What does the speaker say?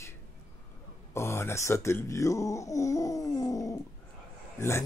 Oh, la Satellaview. Ouh. La